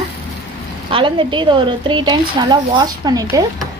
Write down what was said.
அளந்துட்டு இதை ஒரு 3 டைம்ஸ் நல்லா வாஷ் பண்ணிவிட்டு.